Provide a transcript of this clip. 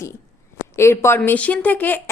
এরপর মেশিন থেকে।